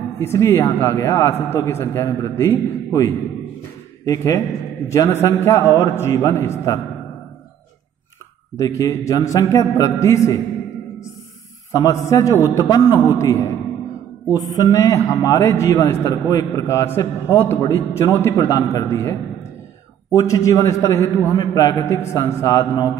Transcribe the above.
इसलिए यहाँ कहा गया आश्रितों की संख्या में वृद्धि हुई। एक है जनसंख्या और जीवन स्तर। देखिए, जनसंख्या वृद्धि से समस्या जो उत्पन्न होती है उसने हमारे जीवन स्तर को एक प्रकार से बहुत बड़ी चुनौती प्रदान कर दी है। उच्च जीवन स्तर हेतु हमें प्राकृतिक संसाधनों।